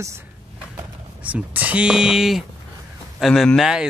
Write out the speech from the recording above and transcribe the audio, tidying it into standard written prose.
Some tea, and then that